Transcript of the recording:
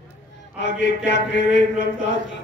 आगे क्या कह रहे रविदास जी?